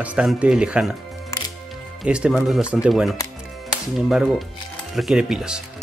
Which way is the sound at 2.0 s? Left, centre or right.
Centre.